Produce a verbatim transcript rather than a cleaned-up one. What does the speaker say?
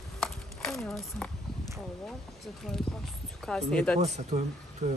Unijela sam ovo za tvoju kosu. Ću kasnije dati. Kosa, to je, to je.